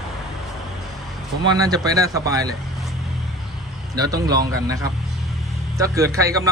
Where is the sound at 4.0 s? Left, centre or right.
Centre.